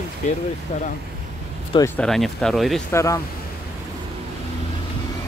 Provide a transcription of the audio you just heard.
Первый ресторан. В той стороне второй ресторан.